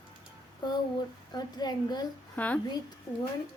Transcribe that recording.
A triangle with one.